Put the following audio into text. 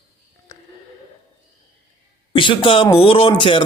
വിശുദ്ധ മൂറോൻ.